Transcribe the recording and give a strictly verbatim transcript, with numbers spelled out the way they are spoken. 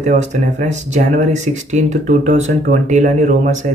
అయితే వస్తున్నాయి friends. January sixteenth two thousand ట్వంటీలోని rumours.